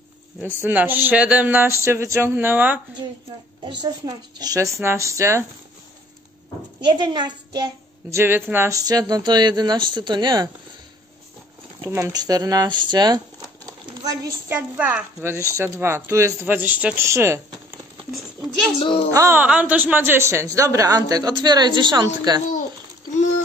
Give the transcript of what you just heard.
Justyna 17 wyciągnęła. 16. 16. 11. 19. No to 11 to nie. Tu mam 14. 22. 22. Tu jest 23. 10. O, Antoś ma 10. Dobra, Antek, otwieraj dziesiątkę.